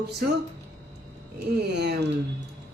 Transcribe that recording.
ఈ.